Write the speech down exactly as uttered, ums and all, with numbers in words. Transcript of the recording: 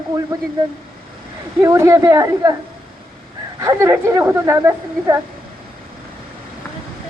울부짖는 이 우리의 메아리가 하늘을 찌르고도 남았습니다.